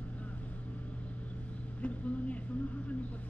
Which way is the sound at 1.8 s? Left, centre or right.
Left.